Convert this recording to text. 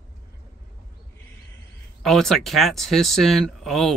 Oh, it's like cats hissing. Oh,